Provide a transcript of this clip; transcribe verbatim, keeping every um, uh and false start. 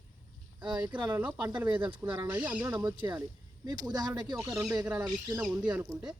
ఎకరాలలో పంటలు వేయదలుచుకున్నారు అనేది అందులో నమోదు చేయాలి. మీకు ఉదాహరణకి ఒక రెండు ఎకరాల విస్తీర్ణం ఉంది అనుకుంటే.